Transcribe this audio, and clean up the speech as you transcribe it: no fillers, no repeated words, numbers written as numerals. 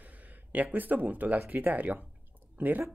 E a questo punto dal criterio del rapporto